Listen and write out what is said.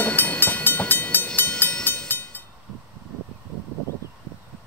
(no speech)